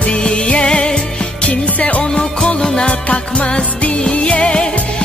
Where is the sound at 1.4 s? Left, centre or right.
Left.